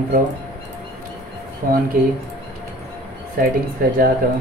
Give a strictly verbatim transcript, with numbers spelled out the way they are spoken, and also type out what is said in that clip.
Pro phone की settings पे जाकर।